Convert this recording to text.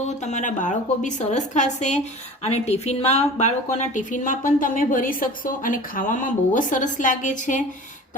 તમારા બાળકો બી સરસ ખાશે અને ટિફિનમાં, બાળકોના ટિફિનમાં પણ તમે ભરી શકશો અને ખાવામાં બહુ જ સરસ લાગે છે.